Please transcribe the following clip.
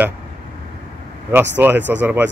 Rastvar heç Azərbaycan.